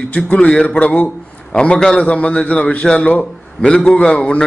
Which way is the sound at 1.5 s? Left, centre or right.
Centre.